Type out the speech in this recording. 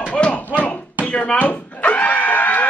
Hold on, hold on. In your mouth.